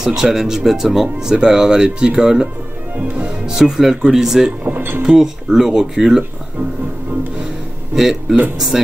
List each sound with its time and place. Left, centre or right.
0.0 s speech: centre
3.0 s speech: right
3.3 s speech: centre
4.6 s speech: right
5.0 s speech: centre
7.9 s speech: centre